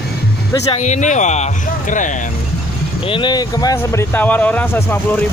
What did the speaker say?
Terus yang ini wah keren. Ini kemarin sempat ditawar orang 150.000.